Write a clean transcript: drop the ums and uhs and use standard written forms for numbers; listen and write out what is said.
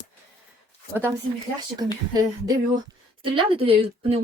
Отам всіми хрящиками, де в його стріляли, то я пневмонією.